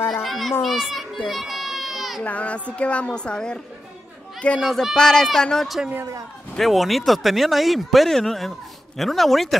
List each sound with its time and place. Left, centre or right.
0.1 s a child's voice: centre
1.3 s baby cry: centre
2.2 s a woman's voice: centre
4.6 s a woman's voice: centre